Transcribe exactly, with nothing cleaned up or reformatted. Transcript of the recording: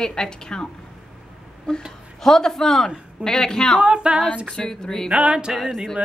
Wait, I have to count. Hold the phone. I gotta count. Four, five, six, One, two, three, seven, eight, nine, ten, four, five, six, eleven.